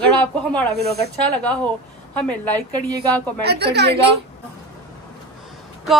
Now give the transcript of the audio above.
अगर आपको हमारा व्लॉग अच्छा लगा हो, हमें लाइक करिएगा, कमेंट करिएगा।